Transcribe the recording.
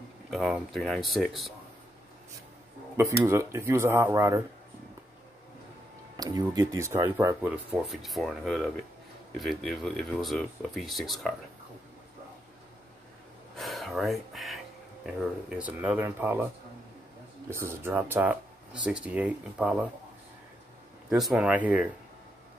396. But if you was a hot rodder, you would get these cars. You probably put a 454 in the hood of it if it was a V6 car. All right, here is another Impala. This is a drop top 68 Impala. This one right here,